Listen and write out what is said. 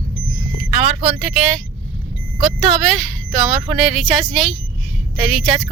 আমার ফোন থেকে করতে হবে, তো আমার ফোনে রিচার্জ নেই, তাই রিচার্জ।